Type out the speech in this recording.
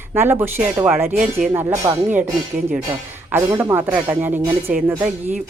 നല്ല ബുഷിയായിട്ട് വളരുകയും ചെയ്യും, നല്ല ഭംഗിയായിട്ട് നിൽക്കുകയും ചെയ്യും കേട്ടോ. അതുകൊണ്ട് മാത്രം കേട്ടോ ഞാൻ ഇങ്ങനെ ചെയ്യുന്നത്. ഈ